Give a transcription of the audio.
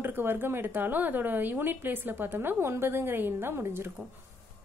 3க்கு வர்க்கம் எடுத்தாலும் அதோட யூனிட் பிளேஸில் பார்த்தோம்னா 9ங்கிற எண் தான் முடிஞ்சிருக்கும்.